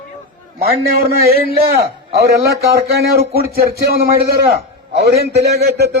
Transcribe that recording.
ಮಾನ್ಯ ಅವ್ರನ್ನ ಏನಿಲ್ಲ, ಅವರೆಲ್ಲ ಕಾರ್ಖಾನೆ ಅವರು ಕೂಡಿ ಚರ್ಚೆ ಒಂದು ಮಾಡಿದಾರ. ಅವ್ರೇನ್ ತಲೆಯಾಗೈತೆ.